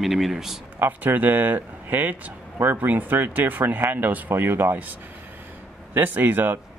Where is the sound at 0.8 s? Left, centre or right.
Right.